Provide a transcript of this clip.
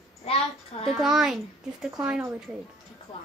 Decline. Just decline all the trades. Decline.